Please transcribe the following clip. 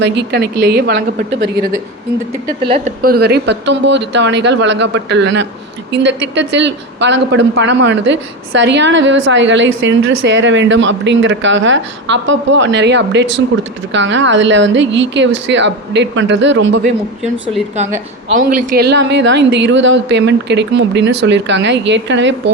வங்கி கணக்கிலேயே வழங்கப்பட்டு வருகிறது. இந்த திட்டத்தில் தற்போது வரை 19 தவணைகள் வழங்கப்பட்டுள்ளன. இந்த திட்டத்தில் வழங்கப்படும் பணமானது சரியான விவசாயிகளை சென்று சேர வேண்டும் அப்படிங்கிறக்காக அப்பப்போ நிறைய அப்டேட்ஸும் கொடுத்துட்டு இருக்காங்க. அதில் வந்து இகேஒய்சி அப்டேட் பண்ணுறது ரொம்பவே முக்கியம்னு சொல்லியிருக்காங்க. அவங்களுக்கு எல்லாமே தான் இந்த 20வது பேமெண்ட் கிடைக்கும் அப்படின்னு சொல்லியிருக்காங்க. ஏற்கனவே.